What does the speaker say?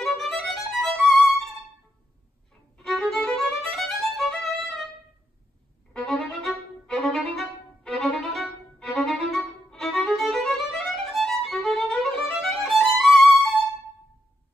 (no speech)